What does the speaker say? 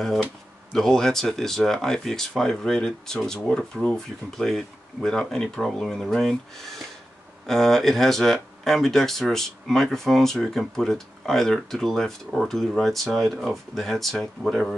The whole headset is IPX5 rated, so it's waterproof. You can play it without any problem in the rain. It has a ambidextrous microphone, so you can put it either to the left or to the right side of the headset, whatever